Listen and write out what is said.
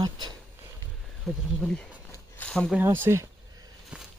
बजरंगबली, हमको यहाँ से।